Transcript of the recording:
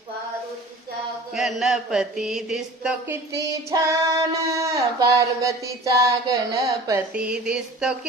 पार्वतीचा गणपती दिसतो किती छान, पार्वतीचा गणपती दिसतो.